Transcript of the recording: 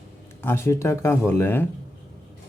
80 টাকা হলে।